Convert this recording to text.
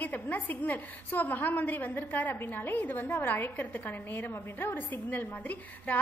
அப்படின்னா signal. So மகாமந்திரி வந்திருக்காரு அப்படின்னாலே இது வந்து அவர் அழைக்கிறதுக்கான நேரம் அப்படின்ற ஒரு சிக்னல் மாதிரி.